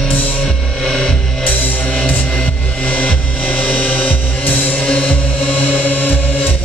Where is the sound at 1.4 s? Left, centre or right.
Left.